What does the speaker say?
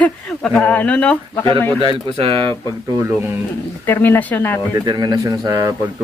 Baka ano no, baka may Pero po dahil po sa pagtulong, determinasyon natin. Determinasyon sa pagtulong.